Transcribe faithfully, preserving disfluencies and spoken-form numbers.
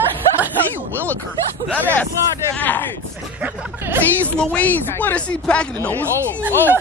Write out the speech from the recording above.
The Willikers. That ass. Jeez Louise, what is she packing in those? Oh, oh.